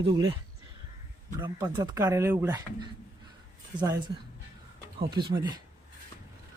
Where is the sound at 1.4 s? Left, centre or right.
Centre.